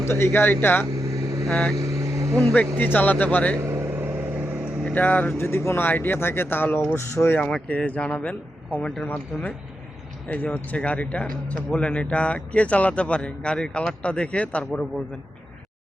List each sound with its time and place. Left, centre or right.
0.1 s speech: left
1.1 s vehicle: right
1.5 s speech: centre
1.7 s vehicle: right
2.4 s speech: centre
3.6 s vehicle: right
4.0 s vehicle: right
4.8 s speech: centre
5.4 s speech: left
7.7 s speech: centre